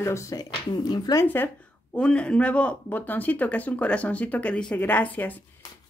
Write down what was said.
Los influencers un nuevo botoncito que es un corazoncito que dice gracias.